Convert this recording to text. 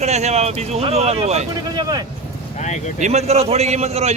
છે બાબા, બીજું શું જોવાનું હોય? હિંમત કરો, થોડીક હિંમત કરો.